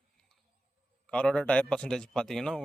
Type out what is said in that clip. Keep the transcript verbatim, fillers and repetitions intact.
காரோட tyre percentage பார்த்தீங்கன்னா.